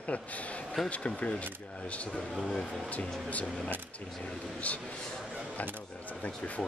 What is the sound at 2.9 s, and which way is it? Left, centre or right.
Speech, left.